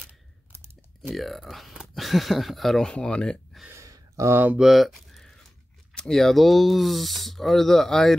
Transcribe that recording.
Yeah, I don't want it. But yeah, those are the items.